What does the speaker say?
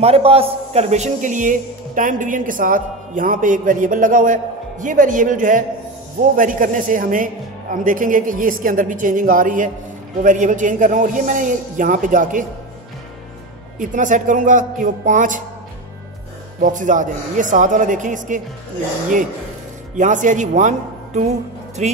हमारे पास कैलिब्रेशन के लिए टाइम डिवीजन के साथ यहाँ पे एक वेरिएबल लगा हुआ है। ये वेरिएबल जो है वो वेरी करने से हम देखेंगे कि ये इसके अंदर भी चेंजिंग आ रही है। वो वेरिएबल चेंज कर रहा हूँ और ये मैंने यहाँ पे जाके इतना सेट करूँगा कि वो 5 बॉक्सेस आ जाएंगे। ये 7 वाला देखें, इसके ये यहाँ से है जी 1 2 3।